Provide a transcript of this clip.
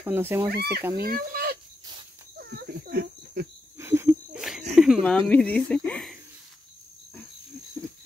Conocemos este camino. Mami dice.